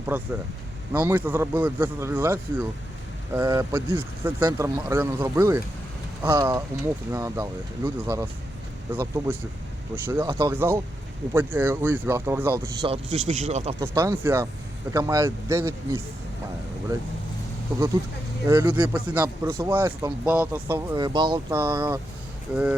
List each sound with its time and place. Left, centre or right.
0.1 s speech: centre
12.9 s speech: right
13.7 s speech: centre
18.4 s speech: centre